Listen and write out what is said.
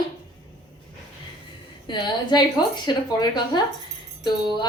যাই হোক, সেটা পরের কথা। তো।